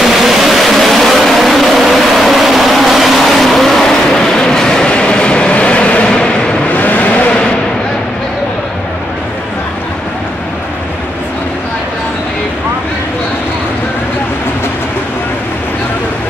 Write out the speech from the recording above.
Upside down in a big left-hand turn. Number